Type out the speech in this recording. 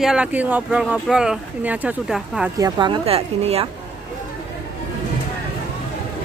Dia lagi ngobrol-ngobrol. Ini aja sudah bahagia banget kayak gini ya.